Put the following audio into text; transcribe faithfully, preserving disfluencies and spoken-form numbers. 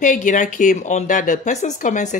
Peggy now came under the person's comment section.